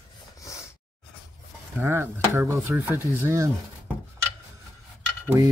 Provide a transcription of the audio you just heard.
All right, the Turbo 350's in. We